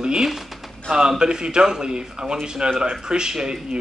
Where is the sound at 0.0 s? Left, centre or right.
Right.